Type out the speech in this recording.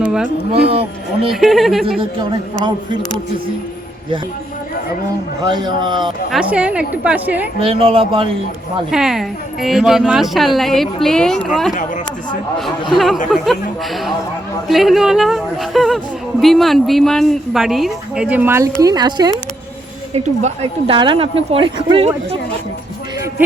ধন্যবাদ। আমরা অনেক নিজেদেরকে অনেক প্রাউড ফিল করতেছি যে এবং ভাই আসেন একটু পাশে। প্লেনওয়ালা বাড়ির মালিক। হ্যাঁ, এই যে মাশাআল্লাহ, এই প্লেনওয়ালা বিমান বাড়ির এই যে মালকিন, আসেন একটু একটু দাঁড়ান, আপনি পরে করে।